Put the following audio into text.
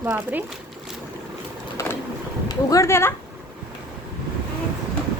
बापरे, उघड त्याला.